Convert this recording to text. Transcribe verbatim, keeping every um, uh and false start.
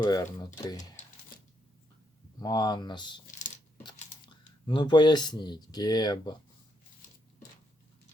Перевернутий. Маннас. Ну поясніть, Геба.